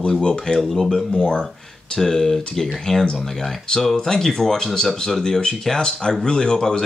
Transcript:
Will pay a little bit more to get your hands on the guy. So thank you for watching this episode of the OshiCast. I really hope I was